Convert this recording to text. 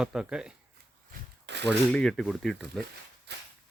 ഭാഗത്തൊക്കെ വള്ളി കെട്ടി കൊടുത്തിട്ടുണ്ട്.